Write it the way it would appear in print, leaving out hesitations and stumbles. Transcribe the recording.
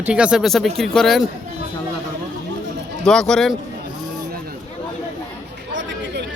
ঠিক আছে, বেচা বিক্রি করেন, দোয়া করেন।